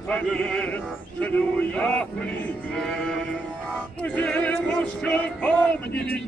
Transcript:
Шлю я привет. Девушка, помни меня.